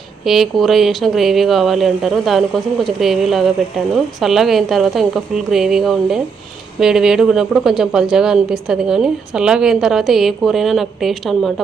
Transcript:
ఏ కూర చేసినా గ్రేవీ కావాలి అంటారు. దానికోసం కొంచెం గ్రేవీ లాగా పెట్టాను. చల్లగా అయిన తర్వాత ఇంకా ఫుల్ గ్రేవీగా ఉండే. వేడి వేడిగా ఉన్నప్పుడు కొంచెం పల్చగా అనిపిస్తుంది, కానీ చల్లగా అయిన తర్వాత ఏ కూర అయినా నాకు టేస్ట్ అనమాట.